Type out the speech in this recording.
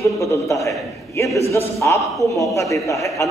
बदलता है। ये बिजनेस आपको मौका देता है।